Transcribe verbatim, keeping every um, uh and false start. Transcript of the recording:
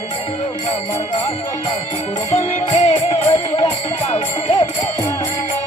मार्ग सोपा सुखरूप विठेवरी जाती पाऊले.